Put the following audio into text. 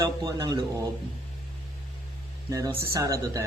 Daw po ng loob na si Sara Duterte.